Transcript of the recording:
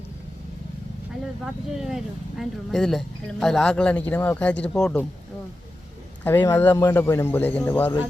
அதில் பார்த்துட்டு. எதில்? அதில் ஆக்களை நிற்கணுமா, காய்ச்சிட்டு போட்டும். அவையும் அதுதான் வேண்ட போய் நம்ம இந்த பார்வை.